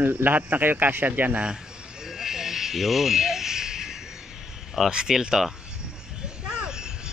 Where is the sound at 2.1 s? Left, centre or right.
Centre.